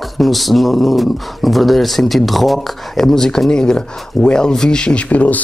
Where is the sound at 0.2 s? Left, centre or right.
Centre.